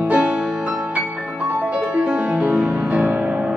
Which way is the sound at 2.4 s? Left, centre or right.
Right.